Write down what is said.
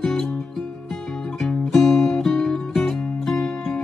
(no speech)